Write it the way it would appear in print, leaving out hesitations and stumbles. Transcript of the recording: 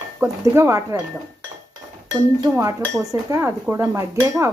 కొద్దిగా వాటర్ వేద్దాం. కొంచెం వాటర్ పోసాక అది కూడా మగ్గాక.